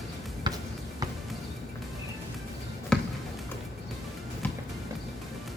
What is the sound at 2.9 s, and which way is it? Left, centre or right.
Basketball bounce, centre.